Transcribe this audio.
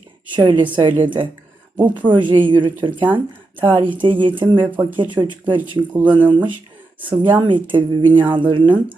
Şöyle söyledi: Bu projeyi yürütürken tarihte yetim ve fakir çocuklar için kullanılmış Sıbyan Mektebi binalarının.